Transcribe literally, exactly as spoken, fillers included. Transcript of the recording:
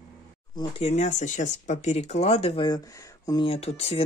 Вот я мясо сейчас поперекладываю. У меня тут свиная.